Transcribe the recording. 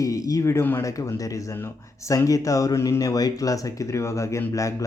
ಈ ವಿಡಿಯೋ ಮಾಡೋಕ್ಕೆ ಒಂದೇ ರೀಸನ್ನು, ಸಂಗೀತ ಅವರು ನಿನ್ನೆ ವೈಟ್ ಗ್ಲಾಸ್ ಹಾಕಿದ್ರು, ಇವಾಗ ಅಗೇನ್ ಬ್ಲ್ಯಾಕ್.